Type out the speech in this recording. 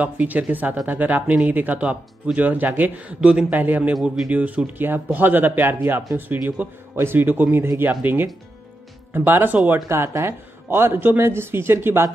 Feature के साथ आता है। अगर आपने नहीं देखा तो आप वो जो जाके 2 दिन पहले हमने वो वीडियो शूट किया है, बहुत ज़्यादा प्यार दिया आपने उस वीडियो को और इस वीडियो को उम्मीद है कि आप देंगे। 1200 वाट का आता है और जो मैं जिस फीचर की बात